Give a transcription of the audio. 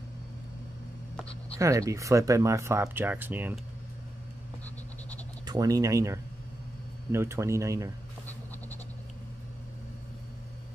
Gotta be flipping my flapjacks, man. 29er. No 29er.